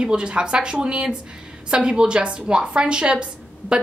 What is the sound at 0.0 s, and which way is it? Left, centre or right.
Speech, right.